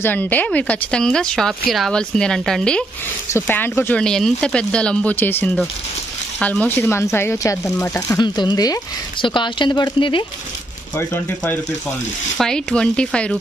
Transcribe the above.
అంటే మీరు ఖచ్చితంగా షాప్కి రావాల్సిందేనంట అండి. సో ప్యాంట్ కూడా చూడండి ఎంత పెద్ద లంబు వచ్చేసిందో, ఆల్మోస్ట్ ఇది మన సైజ్ వచ్చేద్ది అనమాట, అంత ఉంది. సో కాస్ట్ ఎంత పడుతుంది ఇది? 525 rupees only. 525.